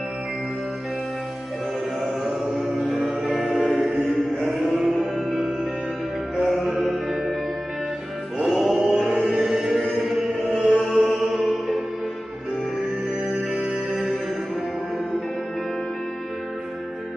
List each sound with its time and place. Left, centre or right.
2.0 s chant: right
3.1 s music: right
3.4 s music: centre
3.7 s music: right
4.5 s chant: centre
5.1 s music: right
6.5 s music: centre
8.5 s music: centre
10.9 s music: left
11.1 s music: centre
13.5 s music: centre